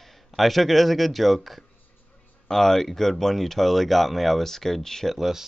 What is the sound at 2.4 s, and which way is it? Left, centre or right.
Speech, centre.